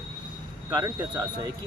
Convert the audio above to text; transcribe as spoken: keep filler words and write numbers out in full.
कारण त्याचं असं आहे की.